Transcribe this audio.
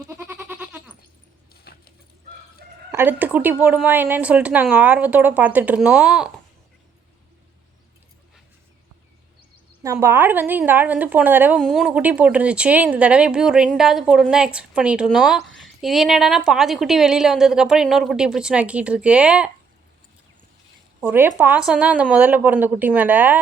அடுத்து குட்டி போடுமா என்னன்னு சொல்லிட்டு நாங்கள் ஆர்வத்தோடு பார்த்துட்டு இருந்தோம். நம்ம ஆடு வந்து இந்த ஆடு வந்து போன தடவை 3 குட்டி போட்டிருந்துச்சு. இந்த தடவை எப்படியும் ஒரு 2வது போடுன்னு தான் எக்ஸ்பெக்ட் பண்ணிகிட்டு இருந்தோம். இது என்னடான்னா பாதி குட்டி வெளியில் வந்ததுக்கப்புறம் இன்னொரு குட்டியை பிடிச்சி நக்கிட்டு இருக்கு. ஒரே பாசம் தான் அந்த முதல்ல பிறந்த குட்டி மேலே.